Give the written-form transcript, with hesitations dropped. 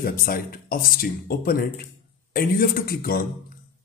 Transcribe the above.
Website of Steam. Open it and you have to click on